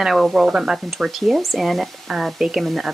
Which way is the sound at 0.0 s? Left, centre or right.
Centre.